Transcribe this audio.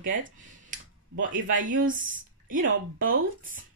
Get. But if I use, you know, both.